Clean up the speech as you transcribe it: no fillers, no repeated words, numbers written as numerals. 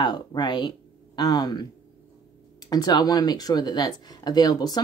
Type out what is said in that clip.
Out, right? And so I want to make sure that that's available. Some